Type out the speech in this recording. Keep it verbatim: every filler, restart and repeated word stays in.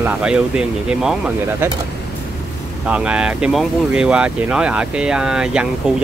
Là phải ưu tiên những cái món mà người ta thích. Còn à, cái món bún riêu chỉ nói ở cái à, dân khu.